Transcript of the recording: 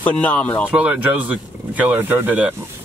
Phenomenal. Spoiler, Joe's the killer. Joe did it.